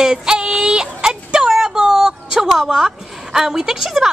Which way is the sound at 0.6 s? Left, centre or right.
Right.